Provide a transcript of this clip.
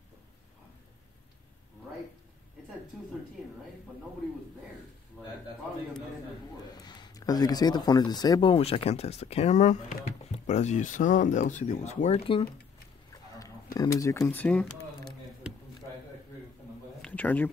The fuck? Right? It said 2:13, right? But nobody was there. Like, probably a minute before. As you can see, the phone is disabled, which I can't test the camera. But as you saw, the LCD was working. And as you can see, the charging